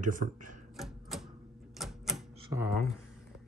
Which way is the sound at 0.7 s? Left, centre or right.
Centre.